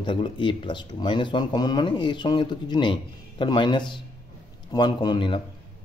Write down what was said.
থাকলো a plus two। Minus one common মানে এর সঙ্গে তো কিছু নেই, তাহলে minus one common নিলাম।